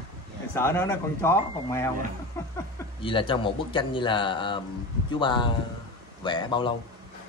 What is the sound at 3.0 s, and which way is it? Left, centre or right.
Speech, centre.